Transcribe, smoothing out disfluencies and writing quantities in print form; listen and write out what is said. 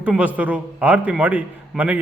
ಕುಟುಂಬಸ್ಥರು ಆರತಿ ಮಾಡಿ ಮನೆಗೆ.